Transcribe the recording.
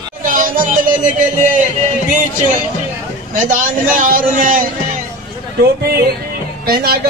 का आनंद लेने के लिए बीच मैदान में और उन्हें टोपी पहनाकर।